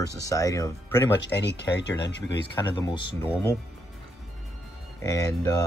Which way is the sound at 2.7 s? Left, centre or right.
Centre.